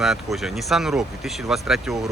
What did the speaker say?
Надходження. Nissan Rogue 2023.